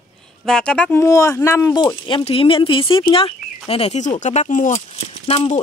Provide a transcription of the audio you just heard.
Và các bác mua 5 bụi em Thúy miễn phí ship nhá. Đây này, thí dụ các bác mua 5 bụi.